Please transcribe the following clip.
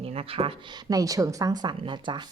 นี้นะคะ ในเชิงสร้างสรรค์นะจ๊ะ